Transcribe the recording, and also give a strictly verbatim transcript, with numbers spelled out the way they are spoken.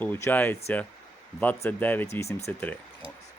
виходить двадцять дев'ять вісімдесят три. Ось.